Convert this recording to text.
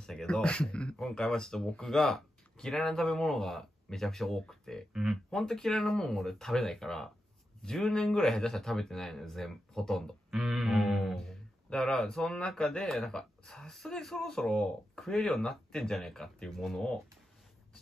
したけど、今回はちょっと僕が嫌いな食べ物がめちゃくちゃ多くて、ほんと嫌いなもん俺食べないから、10年ぐらい下手したら食べてないのよ、全部、ほとんど。だから、その中で、なんか、さすがにそろそろ食えるようになってんじゃないかっていうものを、ちょっ